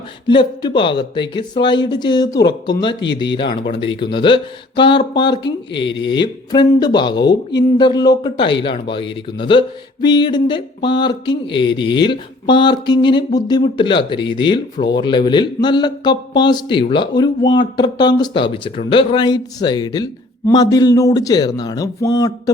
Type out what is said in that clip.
Left ഭാഗത്തേക്ക് slide ചെയ്ത് തുറക്കുന്ന രീതിയിലാണ് പണിതിരിക്കുന്നത്. കാർ പാർക്കിംഗ് ഏരിയയും ഫ്രണ്ട് ഭാഗവും ഇന്റർലോക്ക് ടൈലാണ് പാകിയിരിക്കുന്നത്. വീടിന്റെ പാർക്കിംഗ് ഏരിയയിൽ പാർക്കിങ്ങിന് ബുദ്ധിമുട്ടില്ലാത്ത രീതിയിൽ ഫ്ലോർ ലെവലിൽ നല്ല കപ്പാസിറ്റിയുള്ള ഒരു വാട്ടർ ടാങ്ക് സ്ഥാപിച്ചിട്ടുണ്ട്. റൈറ്റ് സൈഡിൽ മതിലിനോട് ചേർന്നാണ് വാട്ടർ.